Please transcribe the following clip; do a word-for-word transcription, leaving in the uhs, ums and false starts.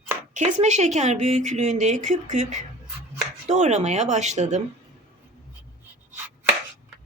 Kesme şeker büyüklüğünde küp küp doğramaya başladım.